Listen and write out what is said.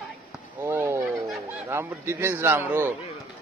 ओ राम्रो डिफेन्स राम्रो।